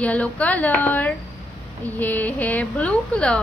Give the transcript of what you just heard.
Yellow colour, ये है blue colour.